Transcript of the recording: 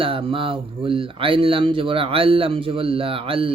আল্লামাহুল, আইন লাম জবর আল্লাম জবর লা।